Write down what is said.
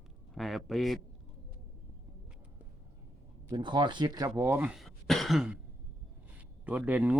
ให้ไป เป็นข้อคิดครับผม ตัวเด่น